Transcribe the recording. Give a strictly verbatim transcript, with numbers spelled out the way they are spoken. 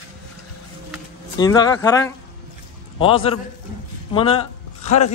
Endi ag'a qarang, hozir buni har.